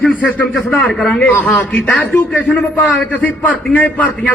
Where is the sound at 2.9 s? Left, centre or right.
Left.